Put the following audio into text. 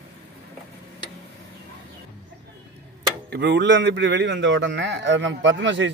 இப்படி உள்ளே இருந்து இப்படி வெளியே வந்த உடனே அதை நம்ம பத்துமா சைஸ்.